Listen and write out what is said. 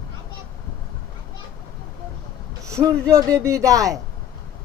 সূর্যদেবী দায়।